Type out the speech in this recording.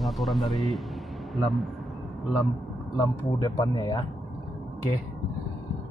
Pengaturan dari lampu depannya ya. Oke.